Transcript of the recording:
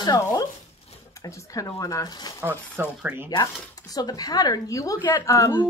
So I just kind of want to. Oh, it's so pretty. Yeah. So the pattern, you will get.